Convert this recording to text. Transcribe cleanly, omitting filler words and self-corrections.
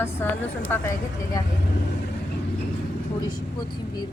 5-6 लसूण पाकळ्या घेतलेल्या आहेत, थोडीशी कोथिंबीर.